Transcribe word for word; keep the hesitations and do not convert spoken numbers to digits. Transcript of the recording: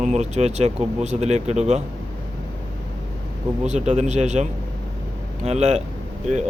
മുറിച്ച് വെച്ച കുബൂസ് ഇതിലേക്ക് ഇടുക. കുബൂസ് ഇട്ടതിന് ശേഷം നല്ല.